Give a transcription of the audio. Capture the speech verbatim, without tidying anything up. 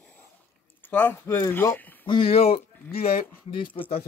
Sta quindi io direi di aspettare.